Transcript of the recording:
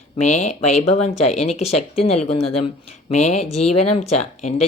May വൈഭവം ച എനിക്ക് ശക്തി നൽകുന്നതും, മേ ജീവനം ച എന്റെ.